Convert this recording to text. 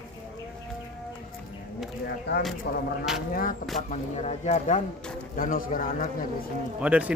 Ini kelihatan kolam renangnya, tempat mandinya raja dan danau segara anaknya di sini. Oh, dari sini.